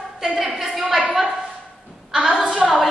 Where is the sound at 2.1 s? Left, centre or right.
Centre.